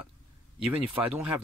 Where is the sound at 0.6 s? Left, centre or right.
Centre.